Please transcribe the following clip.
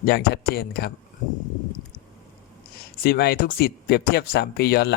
อย่างชัดเจนครับ CMI ทุกสิทธิ์เปรียบเทียบ 3 ปีย้อนหลัง